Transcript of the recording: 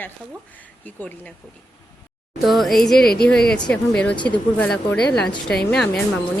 দেখাবো কি করি না করি। তো এই যে রেডি হয়ে গেছি, এখন বেরোচ্ছি দুপুরবেলা করে লাঞ্চ টাইমে আমি আর মামুনি।